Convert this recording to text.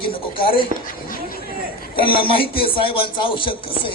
नको का रे? त्यांना माहिती आहे साहेबांचं औषध कसं आहे.